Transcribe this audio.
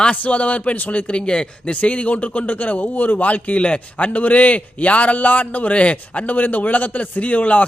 ஆசீர்வாதமா இருப்பேன்னு சொல்லியிருக்கிறீங்க. இந்த செய்தி கொண்டு கொண்டிருக்கிற ஒவ்வொரு வாழ்க்கையில ஆண்டவரே, யாரெல்லாம் ஆண்டவரே ஆண்டவரே இந்த உலகத்துல சிறியவர்களாக.